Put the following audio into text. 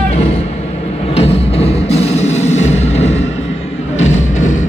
(no speech)